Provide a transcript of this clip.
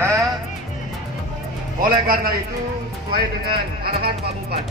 Oleh karena itu, sesuai dengan arahan Pak Bupati.